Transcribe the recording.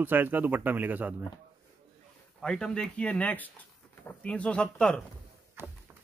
Size का दुपट्टा मिलेगा साथ में। आइटम देखिए नेक्स्ट 370।